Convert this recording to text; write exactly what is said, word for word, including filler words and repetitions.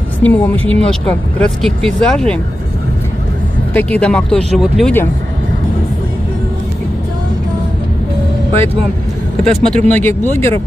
Сниму вам еще немножко городских пейзажей. В таких домах тоже живут люди. Поэтому, когда смотрю многих блогеров,